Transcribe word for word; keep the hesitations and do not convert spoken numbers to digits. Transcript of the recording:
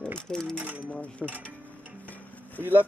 Okay, you little monster. You left.